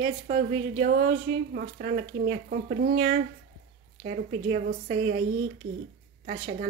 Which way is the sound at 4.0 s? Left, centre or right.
Right.